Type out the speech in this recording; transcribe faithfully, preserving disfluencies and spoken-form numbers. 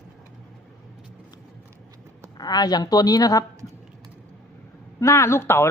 อ่าอย่างตัวนี้นะครับ หน้าลูกเต๋า